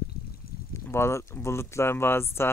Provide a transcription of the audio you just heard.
Bulutların bazı.